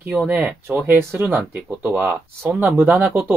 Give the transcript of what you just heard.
をね、徴兵するなんていうことは、そんな無駄なこと。